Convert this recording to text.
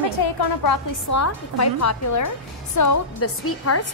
A take on a broccoli slaw, quite popular. So the sweet parts